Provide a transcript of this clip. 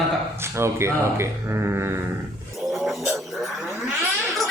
Okay okay.